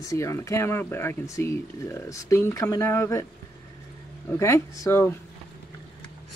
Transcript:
See it on the camera, but I can see steam coming out of it. Okay, so.